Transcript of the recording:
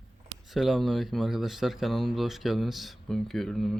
Selamünaleyküm arkadaşlar, kanalımıza hoş geldiniz. Bugünkü ürünümüz.